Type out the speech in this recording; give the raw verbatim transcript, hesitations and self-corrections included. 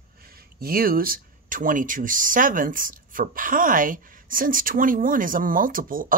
Use twenty-two sevenths for pi, since twenty-one is a multiple